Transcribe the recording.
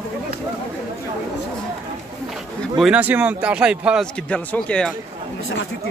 Boina sim am ta lhai pha kidel so ke ya.